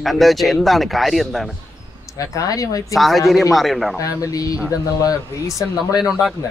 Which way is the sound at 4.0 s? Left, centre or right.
Left.